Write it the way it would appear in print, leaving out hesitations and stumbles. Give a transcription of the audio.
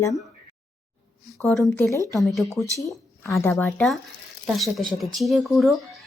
গরম তেলে টমেটো কুচি, আদা বাটা, তার সাথে সাথে জিরে গুঁড়ো।